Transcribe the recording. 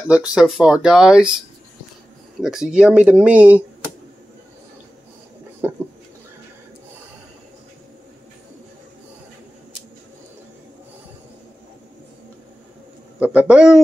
Looks so far, guys. Looks yummy to me. Ba-ba-boom!